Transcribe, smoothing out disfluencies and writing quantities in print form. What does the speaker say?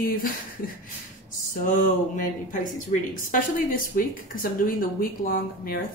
So many Pisces readings, especially this week because I'm doing the week-long marathon.